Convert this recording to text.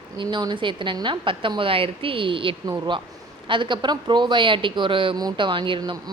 இன்னொன்று சேர்த்துனாங்கன்னா 19,800 ரூவா. அதுக்கப்புறம் ப்ரோபயாட்டிக் ஒரு மூட்டை வாங்கியிருந்தோம்.